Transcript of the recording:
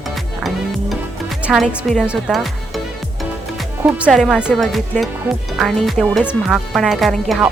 आणि छान एक्सपिरियन्स होता. खूप सारे मासे बघितले खूप आणि तेवढेच महाग पण आहे, कारण की हा.